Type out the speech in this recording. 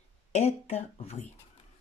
Это вы.